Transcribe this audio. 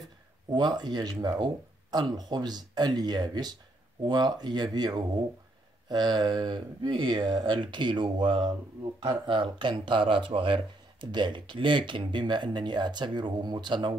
ويجمع الخبز اليابس ويبيعه بالكيلو والقنطارات وغير ذلك. لكن بما أنني أعتبره متنوع.